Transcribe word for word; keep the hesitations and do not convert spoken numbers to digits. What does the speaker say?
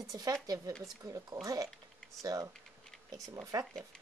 It's effective. It was a critical hit, so makes it more effective.